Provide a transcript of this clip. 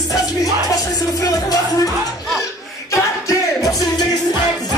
Test me, my shit's gonna feel like a referee. God damn, most of these niggas is acting.